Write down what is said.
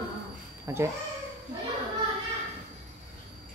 Achéq.